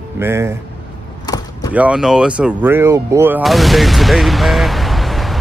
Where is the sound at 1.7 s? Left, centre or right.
Centre.